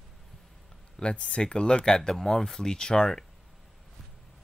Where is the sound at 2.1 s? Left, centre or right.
Centre.